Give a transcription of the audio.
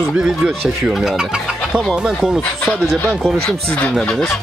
Bir video çekiyorum yani. Tamamen konusuz. Sadece ben konuştum, siz dinlediniz.